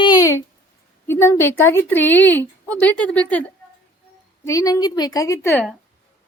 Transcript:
ಇದು ನಂಗೆ ಬೇಕಾಗಿತ್ರಿ. ಓ, ಬೀಳ್ತದ ಬೀಳ್ತದ ರೀ, ನಂಗೆ ಇದು ಬೇಕಾಗಿತ್ತು.